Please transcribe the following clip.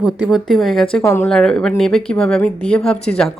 ভর্তি ভর্তি হয়ে গেছে কমলার, এবার নেবে কিভাবে? আমি দিয়ে ভাবছি যা।